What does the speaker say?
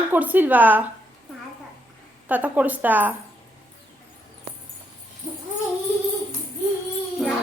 ಕೊಡ್ಸಿಲ್ವಾ? ತಾತ ಕೊಡಿಸ್ತಾ?